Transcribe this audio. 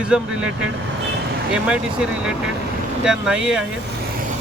Tourism related, MIDC related त्या नाही आहेत.